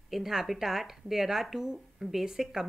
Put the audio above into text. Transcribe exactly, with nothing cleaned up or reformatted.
In habitat, there are two basic.